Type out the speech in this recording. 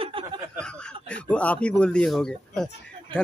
वो आप ही बोल दिए होंगे।